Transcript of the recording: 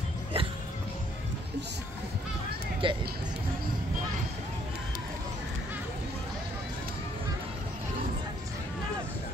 Get in.